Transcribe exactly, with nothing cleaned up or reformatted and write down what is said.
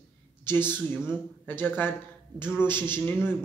Jésù yìí mú. Ẹ jẹ́ ká dúró ṣinṣin nínú ìgbàgbọ́.